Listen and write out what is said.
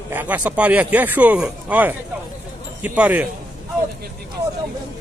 É, agora essa parede aqui é show, viu? Olha. Que parede.